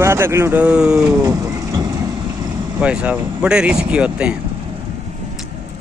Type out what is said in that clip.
आधा किलोमीटर भाई साहब बड़े रिस्की होते हैं।